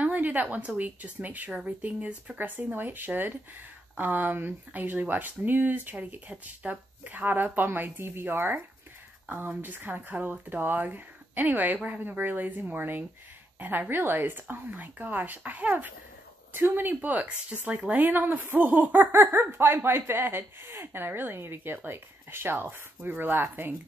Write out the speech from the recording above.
I only do that once a week just to make sure everything is progressing the way it should. I usually watch the news, try to get caught up on my DVR, just kind of cuddle with the dog. Anyway, we're having a very lazy morning, and I realized, oh my gosh, I have too many books just like laying on the floor by my bed, and I really need to get like a shelf. We were laughing.